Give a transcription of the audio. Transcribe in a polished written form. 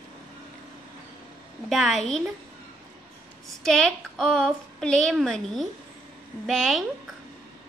Dial, stack of play money, bank.